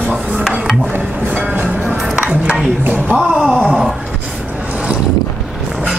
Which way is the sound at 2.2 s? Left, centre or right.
Centre.